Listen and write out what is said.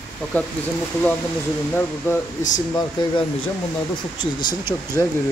Fakat bizim bu kullandığımız ürünler, burada isim markayı vermeyeceğim. Bunlar da ufuk çizgisini çok güzel görüyor.